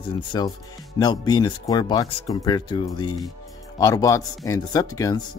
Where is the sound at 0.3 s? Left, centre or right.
Centre.